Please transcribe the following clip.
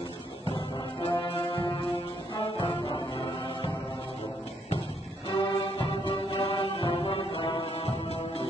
(no speech)